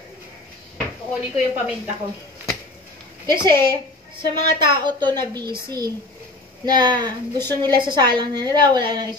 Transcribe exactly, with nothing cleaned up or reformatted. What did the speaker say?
Kukunin ko yung paminta ko. Kasi, sa mga tao to na busy, na gusto nila sa salang na nila, wala nang.